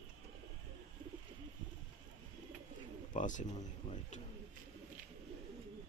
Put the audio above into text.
Parsimony white.